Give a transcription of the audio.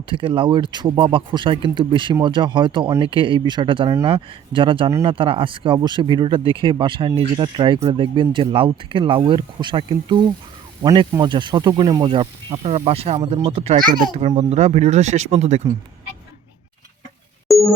থেকে লাউয়ের ছোবা বা খোসায় কিন্তু বেশি মজা। হয়তো অনেকে এই বিষয়টা জানেন না, যারা জানেন না তারা আজকে অবশ্যই ভিডিওটা দেখে বাসায় নিজেরা ট্রাই করে দেখবেন যে লাউ থেকে লাউয়ের খোসা কিন্তু অনেক মজা, শতগুণে মজা। আপনারা বাসায় আমাদের মতো ট্রাই করে দেখতে পারেন বন্ধুরা। ভিডিওটা শেষ পর্যন্ত দেখুন।